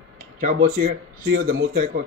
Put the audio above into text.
Ciao, boss here. See you at the Multicultural.